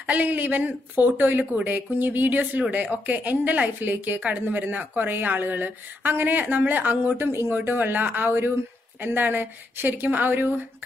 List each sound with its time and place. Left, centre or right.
0.0 s a woman's voice: right